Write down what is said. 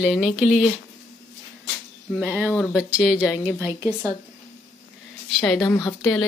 लेने के लिए। मैं और बच्चे जाएंगे भाई के साथ, शायद हम हफ्ते वाले।